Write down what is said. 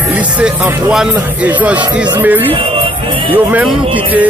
Lycée Antoine et Georges Izméry, yo menm ki te.